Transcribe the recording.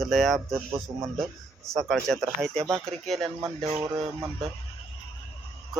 लय अपदत बसू म्हणलं. सकाळच्या तर हाय त्या भाकरी केल्या म्हणल्यावर म्हणलं.